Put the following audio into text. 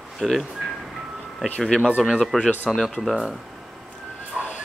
Peraí. É que vê mais ou menos a projeção dentro da...